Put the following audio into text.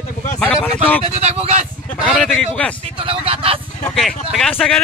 Makapalit og. Makapalit og bugas. Dito lang og gatas. Okay, taga-asa ka.